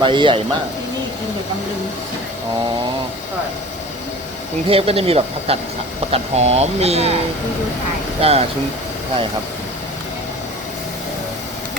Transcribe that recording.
ใบใหญ่มาก ที่นี่กินกับตำลึง อ๋อ กรุงเทพก็จะมีแบบผักกัดหอมมี คุณดูไข่ ชุมใช่ครับ